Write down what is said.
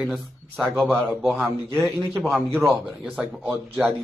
بین سگا با همدیگه اینه که با همدیگه راه برن. یه سگ جدید.